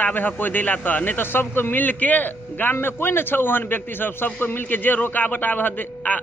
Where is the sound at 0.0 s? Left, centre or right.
Left.